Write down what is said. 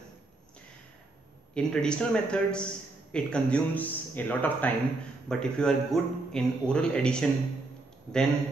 In traditional methods, it consumes a lot of time, but if you are good in oral addition, then